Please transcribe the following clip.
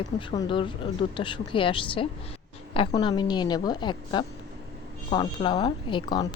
দেখুন সুন্দর দুধটা শুকিয়ে আসছে। এখন আমি নিয়ে নেব 1 কাপ কর্নফ্লাওয়ার। এই।